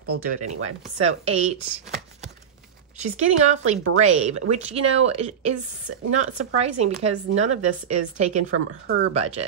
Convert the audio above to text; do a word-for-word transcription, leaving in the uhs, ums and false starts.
We'll do it anyway. So eight. She's getting awfully brave, which, you know, is not surprising because none of this is taken from her budget.